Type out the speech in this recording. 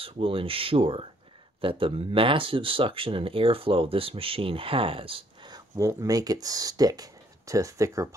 Will ensure that the massive suction and airflow this machine has won't make it stick to thicker.